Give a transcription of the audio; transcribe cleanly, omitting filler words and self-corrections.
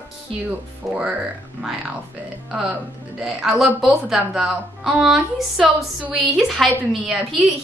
Cute for my outfit of the day. I love both of them though. Aw, he's so sweet. He's hyping me up. He